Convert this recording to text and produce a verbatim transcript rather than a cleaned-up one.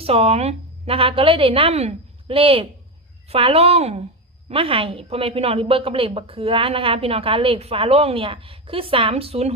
สองนะคะ ก็เลยได้นำเลข ฝาโลงมาให้พ่อแม่พี่น้องที่เบิกกับเลขบักเขือนะคะ พี่น้องคะเลขฝาโลงเนี่ยคือสามศูนย์